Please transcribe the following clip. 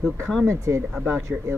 who commented about your